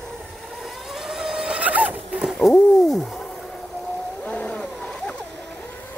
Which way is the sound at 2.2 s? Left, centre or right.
Centre.